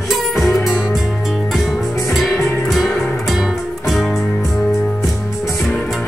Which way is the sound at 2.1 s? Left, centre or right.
Centre.